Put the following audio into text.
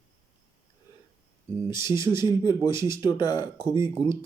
শিশু শিল্পের বৈশিষ্ট্যটা খুবই গুরুত্ব।